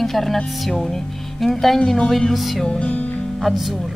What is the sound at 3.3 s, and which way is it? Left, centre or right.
Music, centre.